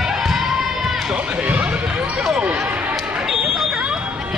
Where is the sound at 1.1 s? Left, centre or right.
Right.